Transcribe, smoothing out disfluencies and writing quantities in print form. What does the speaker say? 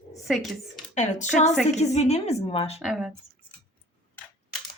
8. Evet, şu an 48. 8 birliğimiz mi var? Evet.